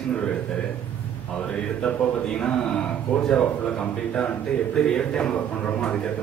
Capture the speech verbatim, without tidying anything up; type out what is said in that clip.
எடுத்தார். அவர் எடுத்தப்போ பார்த்தீங்கன்னா core Java ஃபுல்லாக கம்ப்ளீட்டாக வந்துட்டு எப்படி real time work பண்ணுறோமோ அதுக்கேற்ற.